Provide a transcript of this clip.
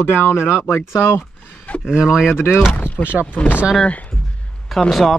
Down and up like so. And then all you have to do is push up from the center, comes off.